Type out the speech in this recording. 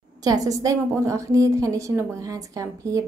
ចាសួស្តីបងប្អូនទាំងអស់គ្នាថ្ងៃនេះខ្ញុំនឹងបង្ហាញសកម្មភាព។